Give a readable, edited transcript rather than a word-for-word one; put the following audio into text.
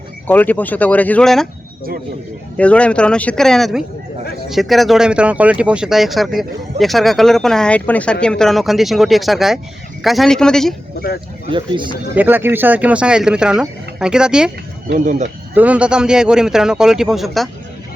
Quality पाहू शकता गोऱ्याची. जोड आहे ना? हे जोड आहे मित्रांनो. शेतकरी आहे ना तुम्ही? शेतकऱ्या जोड आहे मित्रांनो. क्वालिटी पाहू शकता. एकसारखा कलर पण आहे, हाईट पण एकसारखी आहे मित्रांनो. खांदी शिंगोटी एकसारखा आहे. काय सांगली किंमत त्याची? 1,20,000 किंमत सांगायला तर मित्रांनो. आणि किती जाती आहे? दोन दोन दात. दोन दोन दातामध्ये आहे गोरी मित्रांनो. क्वालिटी पाहू शकता.